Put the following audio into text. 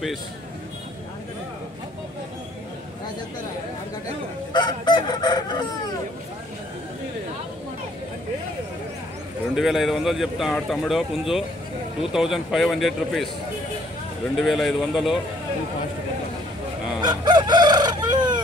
Rupees. 2500 చెప్తున్నాడు తమ్ముడు పుంజు. 2500 రూపీస్. 2500.